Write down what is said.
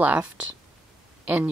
Left and